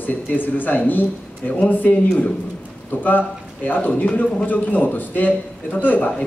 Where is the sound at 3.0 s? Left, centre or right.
Left.